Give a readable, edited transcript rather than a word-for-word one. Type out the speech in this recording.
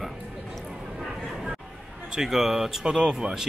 这个臭豆腐啊，